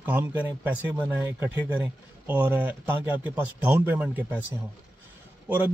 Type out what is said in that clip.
काम करें, पैसे बनाएं, इकट्ठे करें और ताकि आपके पास डाउन पेमेंट के पैसे हों। और अभी।